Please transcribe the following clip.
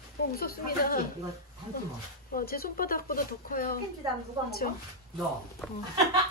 무섭습니다. 이거 담지 뭐. 제 손바닥보다 더 커요. 팬지담 누가 먹어? 그쵸? 너.